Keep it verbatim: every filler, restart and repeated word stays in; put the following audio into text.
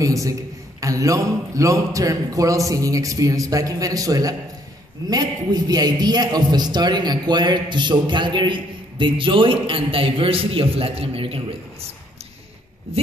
Music and long, long-term choral singing experience back in Venezuela, met with the idea of starting a choir to show Calgary the joy and diversity of Latin American rhythms.